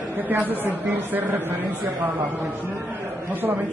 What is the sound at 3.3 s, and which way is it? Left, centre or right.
Speech, right.